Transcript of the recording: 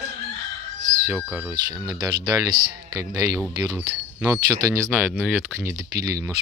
Все, короче, мы дождались, когда ее уберут. Но вот что-то не знаю, одну ветку не допилили. Может,